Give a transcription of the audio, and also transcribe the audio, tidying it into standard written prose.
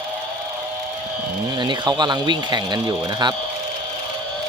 อันนี้เขากำลังวิ่งแข่งกันอยู่นะครับ